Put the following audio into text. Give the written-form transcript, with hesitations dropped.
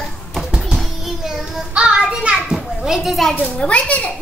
Oh, I did not do it. Where did I do it? Where did it?